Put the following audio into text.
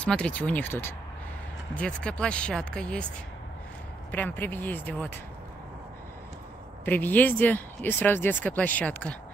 Смотрите, у них тут детская площадка есть. Прям при въезде вот. При въезде и сразу детская площадка.